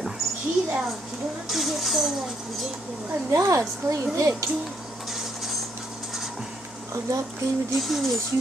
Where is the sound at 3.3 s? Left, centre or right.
Right.